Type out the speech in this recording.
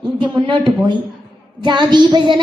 India മുന്നോട്ട് പോയി. ജാതി വിഭജന.